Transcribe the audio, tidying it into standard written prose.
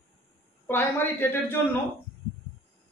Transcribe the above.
Primary টেটের জন্য।